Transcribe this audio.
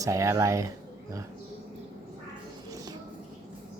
ใส่อะไรเนาะ